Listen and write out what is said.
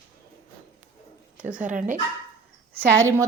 చూసారండి, శారీ.